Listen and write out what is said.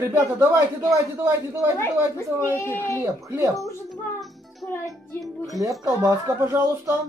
Ребята, давайте, давайте, давайте, давайте, давайте, давайте. Хлеб, хлеб. Уже два, скоро один будет. Хлеб, колбаска, пожалуйста.